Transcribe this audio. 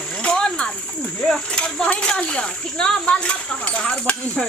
कौन माल? और बहिन रहलिय, ठीक ना? माल मत कह। तहार बहिन।